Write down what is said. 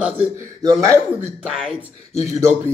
I say your life will be tight if you don't pay.